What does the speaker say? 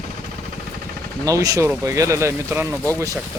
900 रुपये गेलेलं आहे मित्रांनो, बघू शकता.